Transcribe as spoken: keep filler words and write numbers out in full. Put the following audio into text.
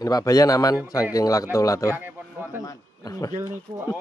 Ini Pak Bayan aman saking lato-lato. Inggil niku.